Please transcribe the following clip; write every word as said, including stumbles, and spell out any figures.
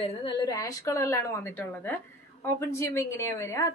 വരുന്നത് നല്ലൊരു ആഷ് കളറിലാണ് വന്നിട്ടുള്ളത്. ഓപ്പൺ ചെയ്യുമ്പോൾ ഇങ്ങനെയാണ് വരിക.